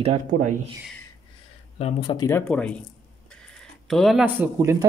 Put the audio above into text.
Tirar por ahí. La vamos a tirar por ahí. Todas las suculentas.